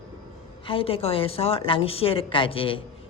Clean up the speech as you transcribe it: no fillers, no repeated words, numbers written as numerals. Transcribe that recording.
하이데거에서 랑시에르까지.